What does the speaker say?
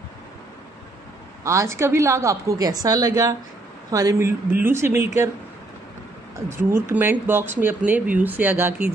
आज का व्लॉग आपको कैसा लगा हमारे बिल्लू से मिलकर, ज़रूर कमेंट बॉक्स में अपने व्यूज़ से आगाह कीजिए।